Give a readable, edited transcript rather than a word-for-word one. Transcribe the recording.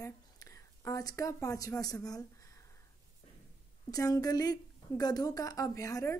आज का पांचवा सवाल, जंगली गधों का अभ्यारण्य।